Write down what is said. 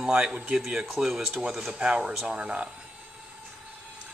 Light would give you a clue as to whether the power is on or not.